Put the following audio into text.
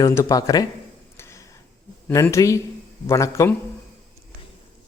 வந்து பார்க்குறேன். நன்றி, வணக்கம்.